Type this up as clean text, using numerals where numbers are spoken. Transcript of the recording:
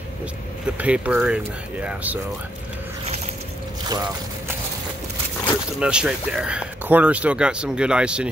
Just the paper and yeah, so wow. There's the mess right there. Corner still got some good ice in